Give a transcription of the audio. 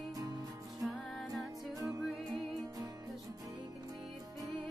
Try not to breathe, 'cause you're making me feel.